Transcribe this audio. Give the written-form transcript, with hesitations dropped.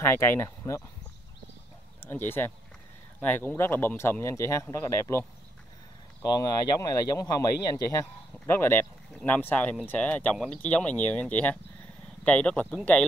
Hai cây nè, đó. Anh chị xem. Này cũng rất là bùm sùm nha anh chị ha, rất là đẹp luôn. Còn giống này là giống hoa Mỹ nha anh chị ha, rất là đẹp. Năm sau thì mình sẽ trồng cái giống này nhiều nha anh chị ha. Cây rất là cứng cây.